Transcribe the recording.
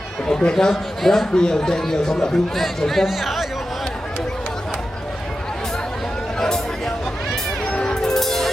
โอเคครับ รักเดียวใจเดียวสำหรับทุกท่านเชิญครับ